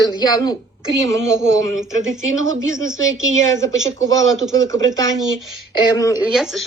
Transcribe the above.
Я, ну, крім мого традиційного бізнесу, який я започаткувала тут, в Великобританії, я